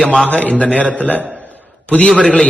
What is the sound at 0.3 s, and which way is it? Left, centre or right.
Speech, left.